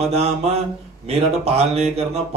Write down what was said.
හැමදාම මේ රට පාලනය කරන.